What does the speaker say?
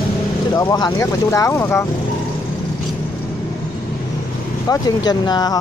Chế độ bảo hành rất là chu đáo bà con. Có chương trình.